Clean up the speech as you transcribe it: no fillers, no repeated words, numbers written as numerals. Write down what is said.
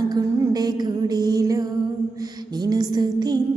గుండె గుడిలో నిన్ను స్తుతించ.